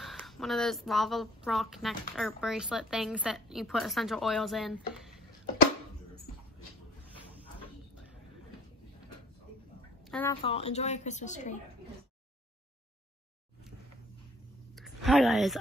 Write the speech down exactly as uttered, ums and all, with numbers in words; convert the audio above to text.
One of those lava rock neck or bracelet things that you put essential oils in. And that's all. Enjoy your Christmas tree. Hi guys.